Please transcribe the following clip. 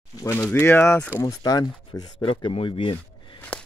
Buenos días, ¿cómo están? Pues espero que muy bien.